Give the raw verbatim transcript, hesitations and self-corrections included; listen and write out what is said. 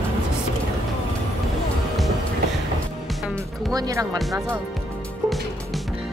좋습니다. 음, 동원이랑 만나서.